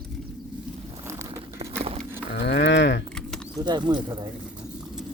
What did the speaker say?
ซื้อได้มือเท่าไหร่